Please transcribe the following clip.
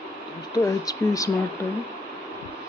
दोस्तों HP smart.